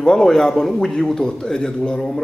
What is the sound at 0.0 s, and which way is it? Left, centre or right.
A man's voice, centre.